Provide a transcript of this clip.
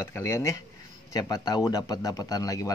Kalian ya. Siapa tahu dapat-dapatan lagi.